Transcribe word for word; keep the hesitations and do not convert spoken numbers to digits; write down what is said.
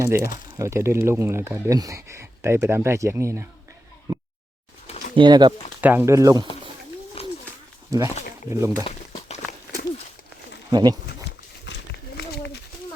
เดี๋ยวเราจะเดินลงแล้วก็เดิน ไต่ไปตามใต้เจียกนี่นะ นี่นะครับทางเดินลง เห็นไหมเดินลงไป ไหนนี่